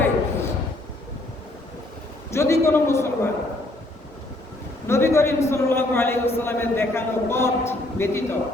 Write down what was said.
যদি কোনো মুসলমান নবী করিম সাল্লাল্লাহু আলাইহি ওয়াসাল্লামের দেখানো পথ ব্যতীত।